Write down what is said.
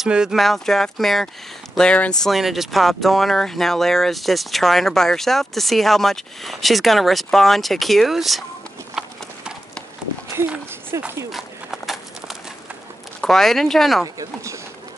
Smoothmouth draft mare. Lara and Selena just popped on her. Now Lara's just trying her by herself to see how much she's going to respond to cues. She's so cute. Quiet and gentle.